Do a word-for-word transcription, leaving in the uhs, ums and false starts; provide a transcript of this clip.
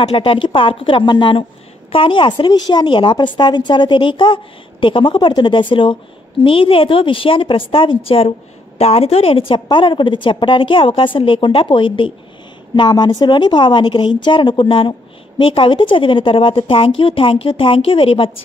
మాట్లాడటానికి పార్కుకు రమ్మన్నాను. కానీ అసలు విషయాన్ని ఎలా ప్రస్తావించాలో తెలియక తికమక పడుతున్న దశలో మీరేదో విషయాన్ని ప్రస్తావించారు. దానితో నేను చెప్పాలనుకున్నది చెప్పడానికే అవకాశం లేకుండా పోయింది. నా మనసులోని భావాన్ని గ్రహించారనుకున్నాను. మీ కవిత చదివిన తర్వాత thank you, thank you, thank you very much.